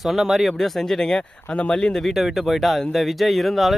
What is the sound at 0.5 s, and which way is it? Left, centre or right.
Speech, centre.